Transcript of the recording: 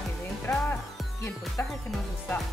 De entrada y el voltaje que nos está